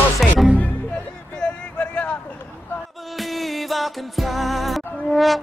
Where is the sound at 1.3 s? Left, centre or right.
Centre.